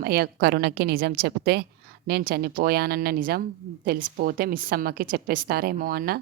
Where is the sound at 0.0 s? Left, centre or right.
Right.